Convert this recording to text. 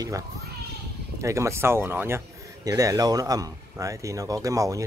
Vào đây cái mặt sau của nó nhá, thì nó để lâu nó ẩm đấy, thì nó có cái màu như.